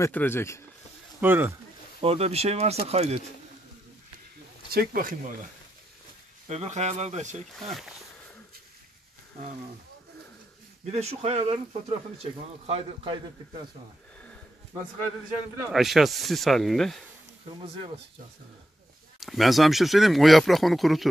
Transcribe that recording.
Ettirecek. Buyurun. Orada bir şey varsa kaydet. Çek bakayım orada. Öbür kayaları da çek. Ha. Tamam. Bir de şu kayaların fotoğrafını çek. Onu kaydettikten sonra. Nasıl kaydedeceğini biliyor musun? Aşağısı sis halinde. Kırmızıya basacaksın sen de. Ben sana bir şey söyleyeyim mi? O yaprak onu kurutur.